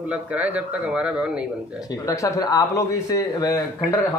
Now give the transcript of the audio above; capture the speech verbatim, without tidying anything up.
उपलब्ध कराएं जब तक हमारा भवन नहीं बन जाए। ठीक। डॉक्टर साहब, फिर आप लोग इसे खंडर।